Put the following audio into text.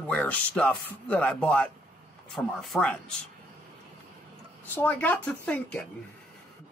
Stuff that I bought from our friends. So I got to thinking.